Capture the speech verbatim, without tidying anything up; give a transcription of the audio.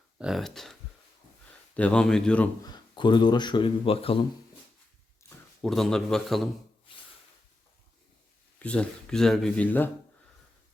Evet. Devam ediyorum. Koridora şöyle bir bakalım. Buradan da bir bakalım. Güzel, güzel bir villa.